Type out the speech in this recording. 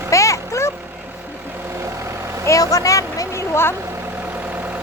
เป๊ะกรึบ เอวก็แน่นไม่มีหลวม